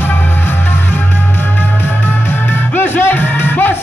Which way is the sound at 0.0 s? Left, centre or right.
Left.